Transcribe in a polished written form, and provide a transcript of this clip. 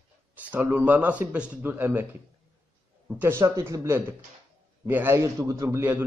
تستغلوا المناصب باش تدوا الأماكن. انت شاطيت لبلادك، mais عايرت وقلت لهم بلي هذو.